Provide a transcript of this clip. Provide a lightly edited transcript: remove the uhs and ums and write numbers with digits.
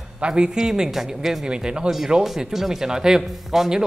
Tại vì khi mình trải nghiệm game thì mình thấy nó hơi bị rỗ, thì chút nữa mình sẽ nói thêm. Còn những đồ